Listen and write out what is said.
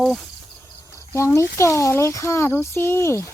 ยังไม่แก่เลยค่ะ ดูสิ